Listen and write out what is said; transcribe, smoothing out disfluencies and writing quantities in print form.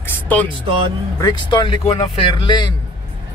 Brixton. Brixton. Brixton, liko ng Fairlane.